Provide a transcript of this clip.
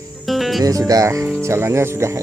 Ini sudah jalannya sudah.